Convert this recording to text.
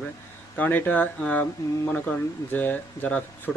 কারণ এটা মনে করেন যে যারা ছোট।